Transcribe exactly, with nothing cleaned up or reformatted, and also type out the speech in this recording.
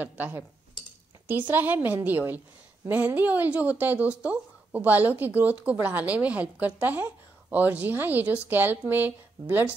करता है। तीसरा है मेहंदी ऑयल। मेहंदी ऑयल जो होता है दोस्तों वो बालों की ग्रोथ को बढ़ाने में हेल्प करता है। और जी हाँ, ये जो स्कैल्प में ब्लड